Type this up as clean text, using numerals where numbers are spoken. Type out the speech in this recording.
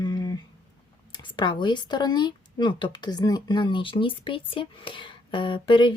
з правої сторони, ну, тобто на нижній спиці.